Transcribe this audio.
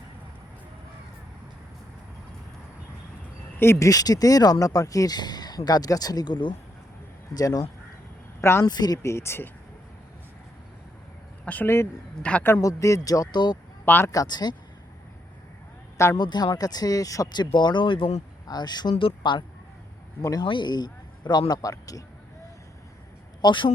এই বৃষ্টিতে রমনা পার্কের গাছগাছালিগুলো যেন প্রাণ ফিরে পেয়েছে। আসলে ঢাকার মধ্যে যত পার্ক আছে তার মধ্যে আমার কাছে সবচেয়ে বড় এবং সুন্দর পার্ক মনে হয় এই রমনা পার্ককে। অসংখ্য।